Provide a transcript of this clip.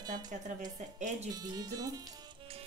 Tá? Porque a travessa é de vidro.